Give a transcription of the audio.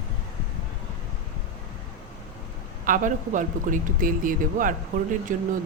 আবারও খুব অল্প করে একটু তেল দিয়ে দেবো। আর ফোড়নের জন্য